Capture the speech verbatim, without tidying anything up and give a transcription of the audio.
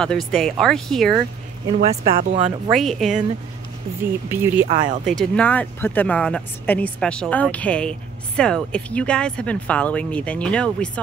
Mother's Day are here in West Babylon, right in the beauty aisle. They did not put them on any special. Okay, so if you guys have been following me, then you know we saw